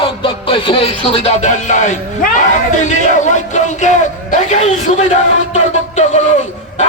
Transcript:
দত্ত সেই সুবিধা দেন নাই। আপনি নিয়ে হোয়াইক্যংকে একই সুবিধা অন্তর্ভুক্ত করুন।